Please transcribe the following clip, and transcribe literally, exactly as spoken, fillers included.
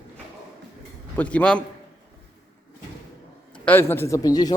Płytki mam. E znaczy co pięćdziesiąt.